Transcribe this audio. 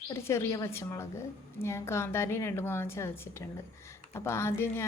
ഒരു ചെറിയ പച്ചമുളക്, ഞാൻ കാന്താരി 2-3 ചതച്ചിട്ടുണ്ട്. അപ്പോൾ ആദ്യം ഞാൻ